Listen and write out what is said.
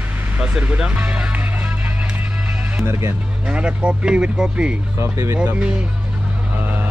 Pasir Gudang. Energen. Yang ada kopi with kopi. Kopi with kopi.